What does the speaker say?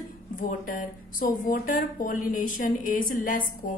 water. So water pollination is less common.